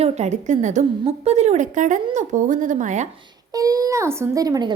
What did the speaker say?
അടുക്കുന്നതും 30ലൂടെ കടന്നു പോകുന്നതുമായ എല്ലാ സുന്ദരിമണികൾ.